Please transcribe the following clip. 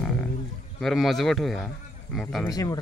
बरं मजवट हो या मोठा नाही.